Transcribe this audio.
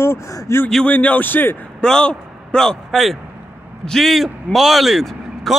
You in your shit, bro. Bro, hey, G Marlins.